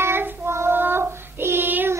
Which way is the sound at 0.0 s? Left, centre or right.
Right.